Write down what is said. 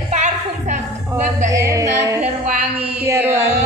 Parfum sama buat Mbak Ena biar wangi. Biar wangi.